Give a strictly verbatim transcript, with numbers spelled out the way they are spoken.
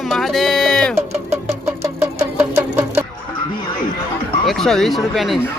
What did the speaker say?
મહાદેવ. એકસો વીસ રૂપિયાની.